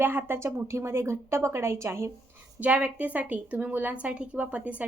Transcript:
हाताच्या मुठीमध्ये घट्ट पकडायची आहे. ज्या व्यक्तीसाठी तुम्ही मुलांसाठी किंवा पतीसाठी.